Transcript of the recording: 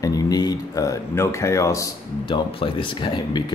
and you need no chaos, don't play this game.